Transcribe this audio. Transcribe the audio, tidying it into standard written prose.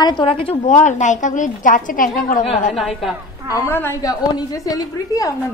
আরে তোরা কিছু বল, নায়িকাগুলি যাচ্ছে ট্যাং ট্যাং করে। নায়িকা, আমরা নায়িকা, ও নিজে সেলিব্রিটি, আমরা।